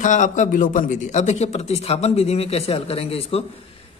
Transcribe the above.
था आपका विलोपन विधि। अब देखिए प्रतिस्थापन विधि में कैसे हल करेंगे इसको।